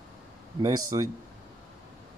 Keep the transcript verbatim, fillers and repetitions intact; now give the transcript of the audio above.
类似。